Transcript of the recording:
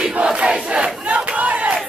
Deportation! No borders!